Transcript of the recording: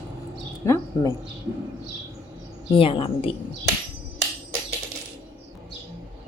နော်မဲမြင်ရလားမသိဘူး။